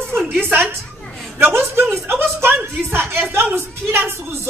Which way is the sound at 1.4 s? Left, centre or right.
Right.